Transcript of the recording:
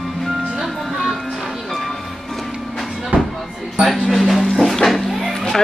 지난번에는 자기가 지난번에 말주변이.